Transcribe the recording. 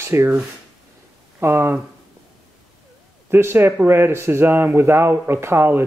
Here. This apparatus is on without a collet.